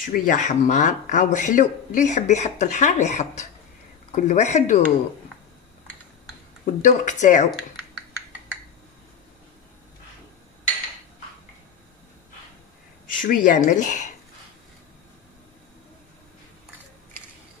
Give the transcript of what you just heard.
شوية حمار او حلو، اللي يحب يحط الحار يحط، كل واحد والذوق تاعو. شوية ملح.